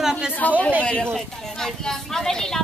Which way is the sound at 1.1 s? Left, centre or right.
Centre.